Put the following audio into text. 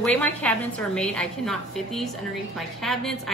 The way my cabinets are made, I cannot fit these underneath my cabinets.